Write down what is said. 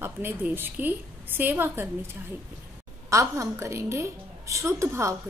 अपने देश की सेवा करनी चाहिए। अब हम करेंगे श्रुत भाव।